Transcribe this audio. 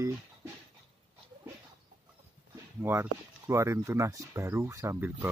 Keluarin tunas baru sambil